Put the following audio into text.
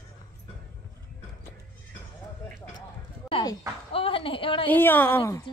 ए अँ।